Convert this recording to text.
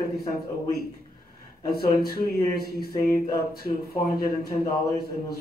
a week. And so in 2 years, he saved up to $410 and was